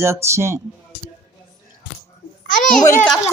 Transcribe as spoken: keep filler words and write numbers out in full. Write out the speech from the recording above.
যাচ্ছে। মোবাইল কাজ।